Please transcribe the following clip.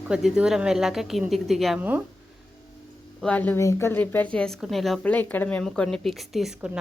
కొద్ది దూరం వెళ్ళాక కిందికి దిగాము. వాళ్ళు వెహికల్ రిపేర్ చేసుకునే లోపల ఇక్కడ మేము కొన్ని పిక్స్ తీసుకున్నాము.